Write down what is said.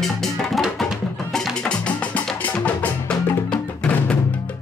(no speech)